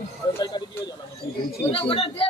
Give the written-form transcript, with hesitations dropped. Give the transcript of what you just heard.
কি বলছিলেন?